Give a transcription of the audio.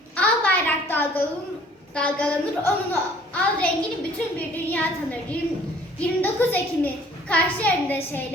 Al bayrak dalgalanır, onun al rengini bütün bir dünya tanır. 29 Ekim'i karşılarında şeyle.